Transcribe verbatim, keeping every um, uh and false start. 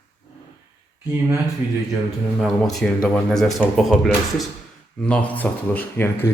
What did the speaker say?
Qiymət video görüntünün məlumat yerində var. Nəzər salıb baxa bilərsiniz. Nağd satılır. Yəni kredit.